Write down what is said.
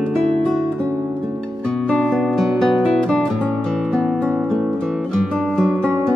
(no speech)